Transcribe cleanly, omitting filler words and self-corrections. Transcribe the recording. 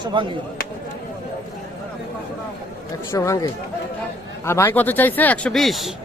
100 ভাঙে। আর ভাই কত চাইছে? 120।